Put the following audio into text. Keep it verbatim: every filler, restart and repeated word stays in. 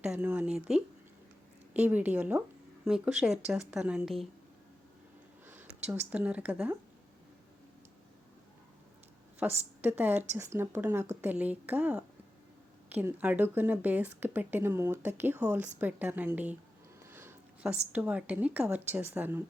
పెట్టాను అనేది ఈ వీడియోలో మీకు షేర్ చేస్తానండి. చూస్తున్నారు కదా, ఫస్ట్ తయారు చేసినప్పుడు నాకు తెలియక కింద అడుగున బేస్కి పెట్టిన మూతకి హోల్స్ పెట్టానండి. ఫస్ట్ వాటిని కవర్ చేశాను.